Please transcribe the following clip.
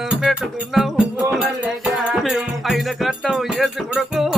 పెట్టుకున్నాము. మేము అయిన కట్నం చేసి కొడుకు.